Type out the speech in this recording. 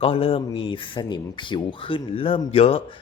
ก็เริ่มมีสนิมผิวขึ้นเริ่มเยอะ